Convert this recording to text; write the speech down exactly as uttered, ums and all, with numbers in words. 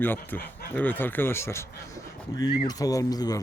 Yaptı. Evet arkadaşlar. Bugün yumurtalarımızı verdik.